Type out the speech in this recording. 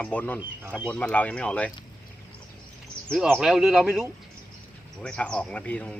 ำบลนู่นตำบลบ้านเรายังไม่ออกเลย หรือออกแล้วหรือเราไม่รู้ โอ้ยถ้าออกนะพี่ต้อง